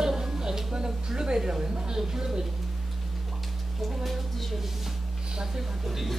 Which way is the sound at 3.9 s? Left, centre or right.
Centre.